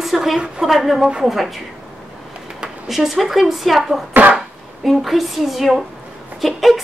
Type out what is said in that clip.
Serez probablement convaincus. Je souhaiterais aussi apporter une précision qui est